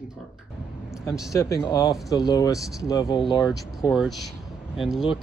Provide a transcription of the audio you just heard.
Park. I'm stepping off the lowest level large porch and look